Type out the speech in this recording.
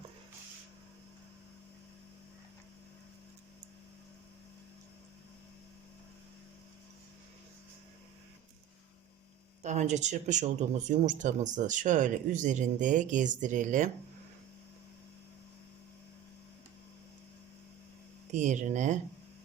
Daha önce çırpmış olduğumuz yumurtamızı şöyle üzerinde gezdirelim. Diğerine.